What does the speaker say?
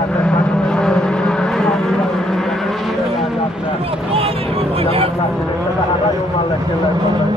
Lähti sitten vähän rajummalle sille.